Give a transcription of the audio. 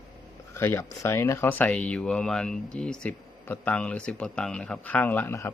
ขยับไซส์นะเขาใส่อยู่ประมาณ 20ปตังหรือ 10ปตังนะครับ ข้างละนะครับ